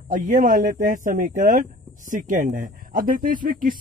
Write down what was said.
और ये मान लेते हैं समीकरण सेकेंड है। अब देखते हैं इसमें किस